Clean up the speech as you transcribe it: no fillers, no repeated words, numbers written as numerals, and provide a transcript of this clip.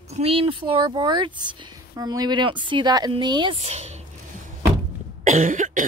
Clean floorboards. Normally we don't see that in these.